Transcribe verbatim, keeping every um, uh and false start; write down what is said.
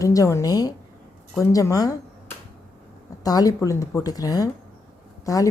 பொரிஞ்ச உடனே கொஞ்சமாக தாளிப்புளுந்து போட்டுக்கிறேன். தாளி.